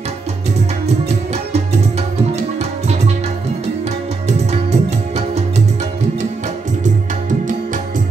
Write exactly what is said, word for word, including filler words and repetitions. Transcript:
(no speech)